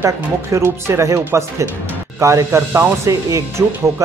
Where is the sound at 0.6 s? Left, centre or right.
Right.